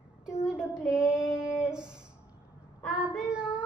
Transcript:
To the place I belong.